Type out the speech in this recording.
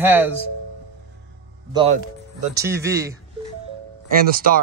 Has the TV and the star.